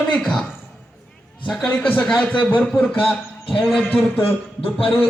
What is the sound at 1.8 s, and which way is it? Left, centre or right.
Speech, centre.